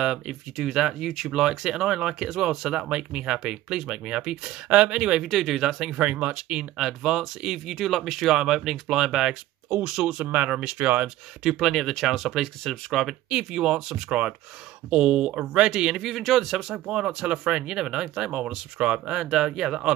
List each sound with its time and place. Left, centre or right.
0.6 s speech: centre; by 5.2 s right
5.3 s speech: centre
5.9 s speech: right
6.8 s speech: centre
8.4 s speech: centre
10.1 s speech: right
10.5 s speech: right
11.5 s speech: centre
13.3 s speech: centre
16.0 s speech: centre
16.8 s speech: centre